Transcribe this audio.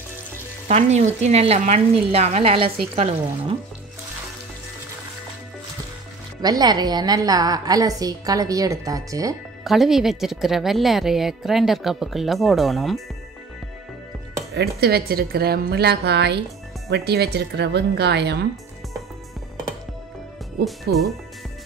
தண்ணி ஊற்றி நல்லா மண் இல்லாமல் அலசி கழுவணும். வெள்ளரையை நல்லா அலசி கழுவி எடுத்தாச்சு. கழுவி வச்சிருக்கிற வெள்ளரையை கிரைண்டர் கப்புக்குள்ளே போடணும். எடுத்து வச்சிருக்கிற மிளகாய், வெட்டி வச்சிருக்கிற வெங்காயம், உப்பு.